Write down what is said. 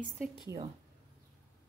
Isso aqui, ó.